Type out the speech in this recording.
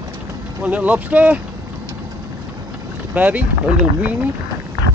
One little lobster. Just a baby, a little weenie.